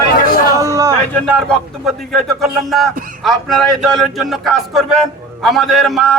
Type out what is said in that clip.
এই জন্য আর বক্তব্য দীর্ঘায়িত করলাম না। আপনারা এই দলের জন্য কাজ করবেন। আমাদের মা।